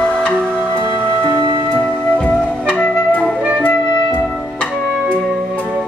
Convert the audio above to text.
(no speech)